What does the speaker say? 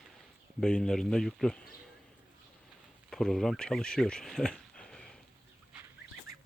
Beyinlerinde yüklü. Program çalışıyor.